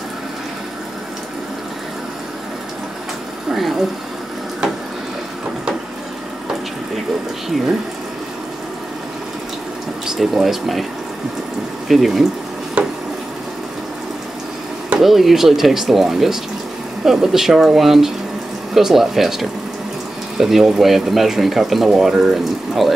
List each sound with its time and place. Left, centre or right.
3.5 s speech: centre
10.0 s speech: centre
11.9 s speech: centre
12.8 s a sound: centre
15.0 s speech: centre